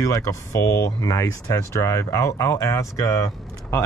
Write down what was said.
Do like a full nice test drive. I'll ask